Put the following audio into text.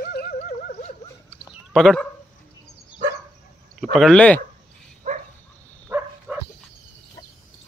पकड़ पकड़ ले।